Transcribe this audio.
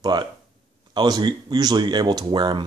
But I was usually able to wear them.